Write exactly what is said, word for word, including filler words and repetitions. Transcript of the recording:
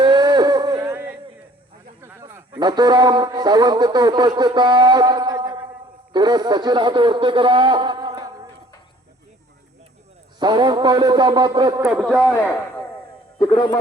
नथुराम सावंत तिथं उपस्थित आहेत. तिकडे सचिन, हात वरती करा. सारंग पावलेचा मात्र कब्जा आहे तिकडे.